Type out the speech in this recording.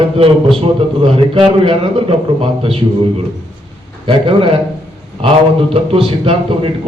ಬಸವ ತತ್ವದ ಹರಿಕಾರರು ಯಾರಂದ್ರೆ ಡಾಕ್ಟರ್ ಮಹಾಂತ ಶಿವಯೋಗಿಗಳು. ಯಾಕಂದ್ರೆ ಆ ಒಂದು ತತ್ವ ಸಿದ್ಧಾಂತವನ್ನು ಇಟ್ಕೊಂಡು.